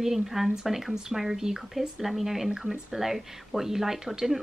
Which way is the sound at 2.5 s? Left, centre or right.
Centre.